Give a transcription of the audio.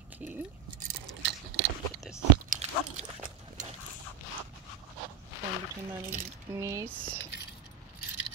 Okay. Get this in between my knees.